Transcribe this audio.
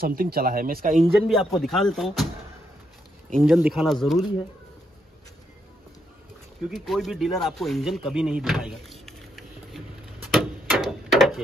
Something चला है। मैं इसका इंजन भी आपको दिखा देता हूँ, इंजन दिखाना ज़रूरी है क्योंकि कोई भी डीलर आपको इंजन कभी नहीं दिखाएगा।